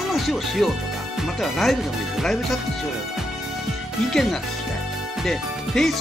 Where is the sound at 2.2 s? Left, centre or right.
Centre.